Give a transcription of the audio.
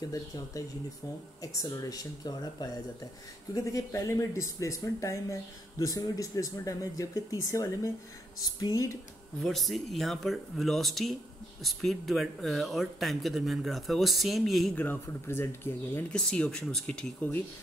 अंदर क्या होता है, यूनिफॉर्म एक्सेलरेशन क्या हो रहा है, पाया जाता है। क्योंकि देखिए पहले में डिस्प्लेसमेंट टाइम है, दूसरे में डिस्प्लेसमेंट टाइम है, जबकि तीसरे वाले में स्पीड वर्सेस यहाँ पर velocity, speed divide और टाइम के दरमियान ग्राफ है, वो सेम यही ग्राफ रिप्रेजेंट किया गया, यानी कि सी ऑप्शन उसकी ठीक होगी।